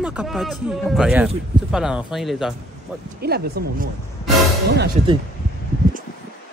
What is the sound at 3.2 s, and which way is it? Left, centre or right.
Speech, right.